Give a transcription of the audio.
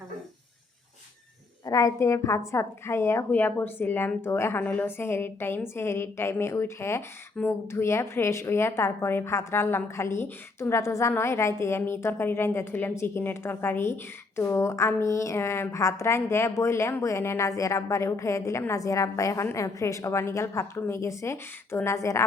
রাইতে ভাত সাত খাইয়া হুইয়া পড়ছিলাম। তো এখন হলো সেহেরির টাইম। সেহেরির টাইমে উঠে মুখ ধুইয়া ফ্রেশ হইয়া তারপরে ভাত রানলাম খালি। তোমরা তো জানোই রাইতে আমি তরকারি রাইন্দা থুইলাম, চিকেনের তরকারি। তো আমি ভাত রাইন্দে বইলাম, বইয়ে নাজিয়ার আব্বারে উঠাইয়া দিলাম। নাজিয়ার আব্বা এখন ফ্রেশ হবানি গেল, বাথরুমে গেছে। তো নাজিয়ার।